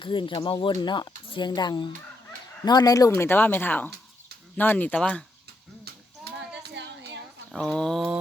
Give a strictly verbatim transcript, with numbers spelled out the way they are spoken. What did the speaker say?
คืนเขามาวนเนาะเสียงดัง นอนในหลุมนี่แต่ว่าไม่เท่านอนนี่แต่ว่า โอ้